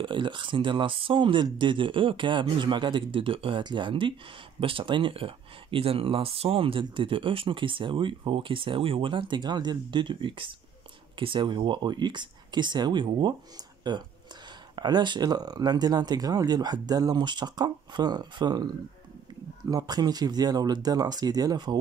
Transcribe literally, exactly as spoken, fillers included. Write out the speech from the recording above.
خصني ندير la somme ديال d de E كامل، نجمع كاع ديك d de E هات اللي عندي باش تعطيني E. إذا la somme ديال d de E شنو كيساوي؟ هو كيساوي هو l'intégrale ديال d de x، كيساوي هو E x، كيساوي هو E. علاش؟ عندي l'intégrale ديال واحد الدالة مشتقة، ف, ف la primitive ديالها ولا الدالة الأصلية ديالها فهو.